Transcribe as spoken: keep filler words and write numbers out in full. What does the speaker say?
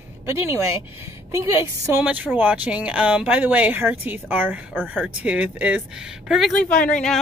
But anyway, thank you guys so much for watching. Um, by the way, her teeth are, or her tooth is perfectly fine right now.